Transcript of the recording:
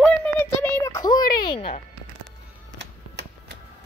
4 minutes of me recording!